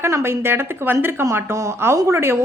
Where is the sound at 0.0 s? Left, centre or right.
Right.